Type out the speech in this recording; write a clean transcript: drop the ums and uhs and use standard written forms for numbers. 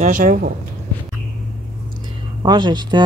Já já eu volto. Ó, gente, tem